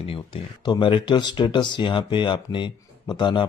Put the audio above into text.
होते हैं। तो मैरिटल स्टेटस यहाँ पे आपने बताना।